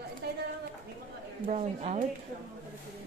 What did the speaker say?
Brown out.